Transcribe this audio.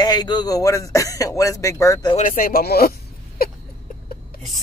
Hey Google, what is Big Bertha? What does it say, Mama?